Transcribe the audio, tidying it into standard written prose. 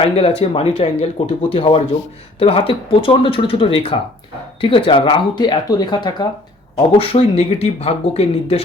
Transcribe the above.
Triangle আছে, মানি triangle, কোটিপতি হওয়ার যোগ। তবে হাতে প্রচণ্ড ছোটো ছোটো রেখা, ঠিক আছে। আর রাহুতে এত রেখা থাকা অবশ্যই নেগেটিভ ভাগ্যকে নির্দেশ।